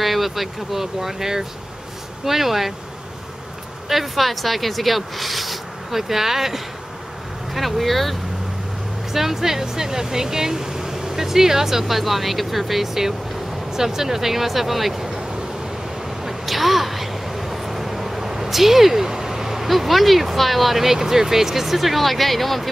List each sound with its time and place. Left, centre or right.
0.0 s speech: centre
3.9 s speech: centre
9.1 s speech: centre
16.3 s speech: centre